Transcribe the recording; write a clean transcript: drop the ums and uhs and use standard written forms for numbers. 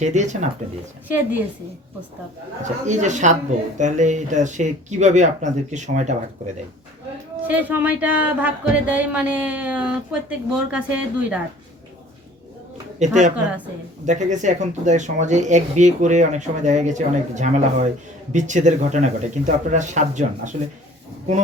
সে দিয়েছেন, আপনি দিয়েছেন? সে দিয়েছে প্রস্তাব। আচ্ছা, এই যে সাত বউ, তাহলে এটা সে কিভাবে আপনাদেরকে সময়টা ভাগ করে দেয়? সে সময়টা ভাগ করে দেয় মানে প্রত্যেক বউর কাছে 2 রাত ভাগ এতে আপনার করা আছে। দেখা গেছে এখন তো সমাজে এক বিয়ে করে অনেক সময় দেখা গেছে অনেক ঝামেলা হয়, বিচ্ছেদের ঘটনা ঘটে, কিন্তু আপনারা সাতজন আসলে।